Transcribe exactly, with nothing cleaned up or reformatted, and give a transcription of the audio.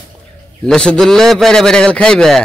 লেসু দিলে বাইরে বাইরে গেল খাইবে।